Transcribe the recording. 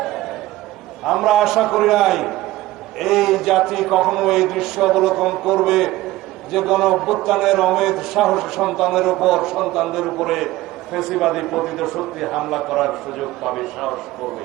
আমরা আশা করি নাই এই জাতি কখনো এই দৃশ্য অবলোকন করবে যে গণ অভ্যুত্থানের অমেধ সাহসী সন্তানদের উপরে ফেসিবাদী পতিত শক্তি হামলা করার সুযোগ পাবে, সাহস করবে।